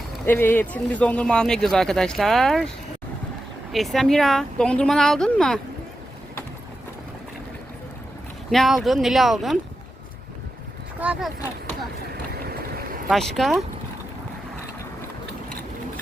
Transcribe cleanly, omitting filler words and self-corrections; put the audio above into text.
Evet, şimdi biz dondurma almaya gidiyoruz arkadaşlar. Eslem Hira, dondurmanı aldın mı? Ne aldın? Neli aldın? Çikolata sosu. Başka?